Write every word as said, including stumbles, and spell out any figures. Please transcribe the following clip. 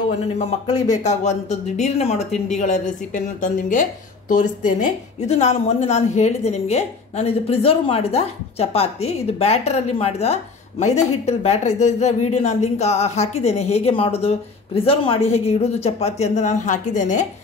ನಿಮ್ಮ ಮಕ್ಕಳಿಗೆ ಬೇಕಾಗುವಂಥದ್ದು ದಿಢೀರ್ನೆ ಮಾಡೋ ತಿಂಡಿಗಳ ರೆಸಿಪಿಯನ್ನು ತಂದು ನಿಮಗೆ ತೋರಿಸ್ತೇನೆ. ಇದು ನಾನು ಮೊನ್ನೆ ನಾನು ಹೇಳಿದೆ ನಿಮಗೆ, ನಾನು ಇದು ಪ್ರಿಸರ್ವ್ ಮಾಡಿದ ಚಪಾತಿ, ಇದು ಬ್ಯಾಟರಲ್ಲಿ ಮಾಡಿದ ಮೈದಾ ಹಿಟ್ಟಲ್ಲಿ ಬ್ಯಾಟರ್. ಇದು ಇದರ ವೀಡಿಯೋ ನಾನು ಲಿಂಕ್ ಹಾಕಿದ್ದೇನೆ, ಹೇಗೆ ಮಾಡೋದು, ಪ್ರಿಸರ್ವ್ ಮಾಡಿ ಹೇಗೆ ಇಡೋದು ಚಪಾತಿ ಅಂತ ನಾನು ಹಾಕಿದ್ದೇನೆ.